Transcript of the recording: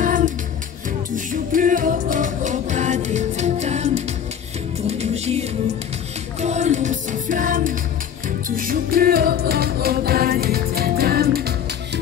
Toujours plus haut, haut, au bas des tatames. Pour nos JO, Colomb s'enflamme. Toujours plus haut, haut, au bas des tatames.